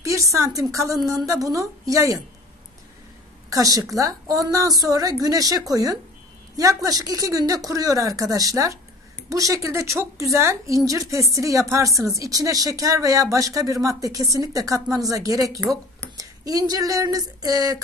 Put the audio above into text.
1 santim kalınlığında bunu yayın kaşıkla. Ondan sonra güneşe koyun. Yaklaşık 2 günde kuruyor arkadaşlar. Bu şekilde çok güzel incir pestili yaparsınız. İçine şeker veya başka bir madde kesinlikle katmanıza gerek yok. İncirleriniz